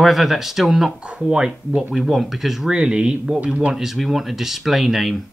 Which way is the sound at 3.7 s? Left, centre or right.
Centre.